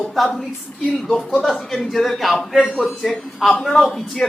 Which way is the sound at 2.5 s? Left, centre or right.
Centre.